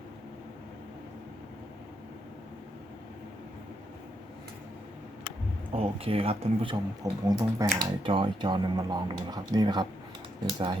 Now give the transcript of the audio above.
โอเคครับท่านผู้ชมผมคงต้องไปหาจออีกจอหนึ่งมาลองดูนะครับ นี่นะครับเป็นสา